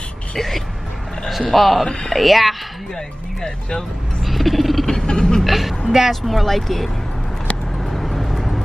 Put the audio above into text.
Yeah. You got jokes. That's more like it.